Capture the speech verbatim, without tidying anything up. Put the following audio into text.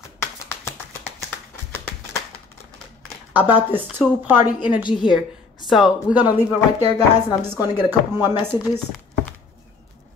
About this two-party energy here. So we're gonna leave it right there, guys, and I'm just gonna get a couple more messages.